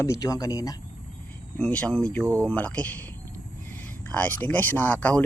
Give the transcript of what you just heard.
Videohan kanina. Yung isang medyo malaki. Ayos din guys, nakahuli.